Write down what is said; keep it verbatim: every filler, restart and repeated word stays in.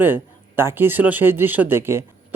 তাকিয়েছিল সেই দৃশ্য দেখে।